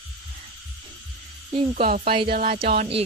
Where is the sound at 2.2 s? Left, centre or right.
Right.